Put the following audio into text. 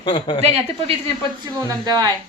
Деня, ти повітряний поцілунок давай.